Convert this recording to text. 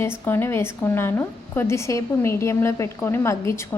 చేసుకొని వేసుకున్నాను. కొద్దిసేపు మీడియంలో పెట్టుకొని మగ్గించుకున్నాను.